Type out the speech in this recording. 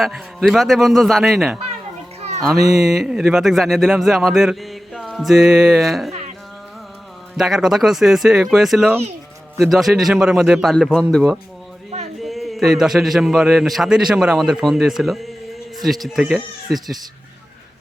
রিফাতে বন্ধু জানেই না, আমি রিফাতে জানিয়ে দিলাম যে আমাদের যে ডাকার কথা কয়েছিল যে 10ই ডিসেম্বরের মধ্যে পারলে ফোন দিব। তো এই 10ই ডিসেম্বরের 7ই ডিসেম্বরে আমাদের ফোন দিয়েছিল সৃষ্টির থেকে, সৃষ্টির।